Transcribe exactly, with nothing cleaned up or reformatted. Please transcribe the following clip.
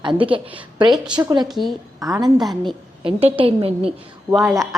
అందుకే ప్రేక్షకులకి ఆనందాన్ని, ఎంటర్టైన్మెంట్ని వాళ్ళ.